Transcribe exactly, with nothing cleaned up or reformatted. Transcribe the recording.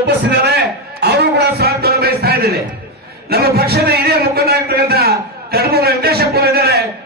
ಉಪಸ್ಥಿತರೆ, ಅವರು ಕೂಡ ಸ್ವಾಗತವನ್ನು ಬಯಸ್ತಾ ಇದ್ದೇನೆ. ನಮ್ಮ ಪಕ್ಷದ ಹಿರಿಯ ಮುಖಂಡರಾಗಿರ್ತಕ್ಕಂಥ ಕಡಬೂರು ವೆಂಕಟೇಶಪ್ಪ ಇದ್ದಾರೆ.